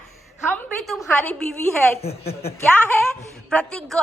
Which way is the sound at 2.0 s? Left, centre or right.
Centre.